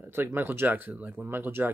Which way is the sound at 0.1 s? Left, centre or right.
Right.